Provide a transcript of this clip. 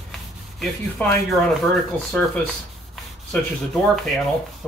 If you find you're on a vertical surface, such as a door panel,